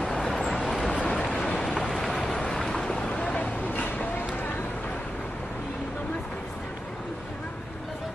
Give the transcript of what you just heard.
Y nomás quiere estar.